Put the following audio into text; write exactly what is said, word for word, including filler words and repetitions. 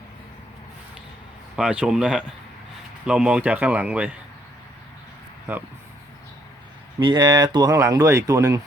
พาชมนะฮะ เรามองจากข้างหลังไป ครับ มีแอร์ตัวข้างหลังด้วยอีกตัวหนึ่ง